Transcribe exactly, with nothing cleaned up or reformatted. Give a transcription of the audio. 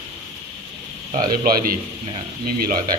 ก็เรียบร้อยดีนะฮะไม่มีรอยแตก